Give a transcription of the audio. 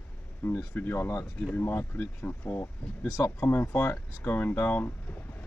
In this video I'd like to give you my prediction for this upcoming fight. It's going down.